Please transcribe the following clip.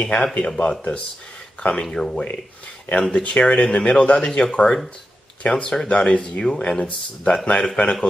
Happy about this coming your way. And the Chariot in the middle, that is your card, Cancer. That is you, and it's that Knight of Pentacles.